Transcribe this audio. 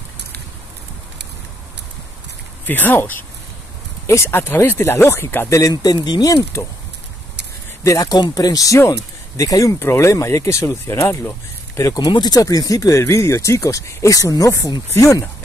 Fijaos, es a través de la lógica, del entendimiento, de la comprensión de que hay un problema y hay que solucionarlo. Pero como hemos dicho al principio del vídeo, chicos, eso no funciona.